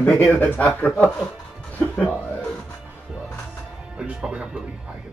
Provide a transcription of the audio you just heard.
Me in the attack roll. 5 plus. I just probably have really high hit.